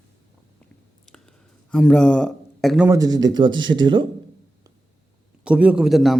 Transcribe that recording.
আমরা 1 নম্বর যেটি দেখতে পাচ্ছি সেটি হলো কবি ও কবিতার নাম।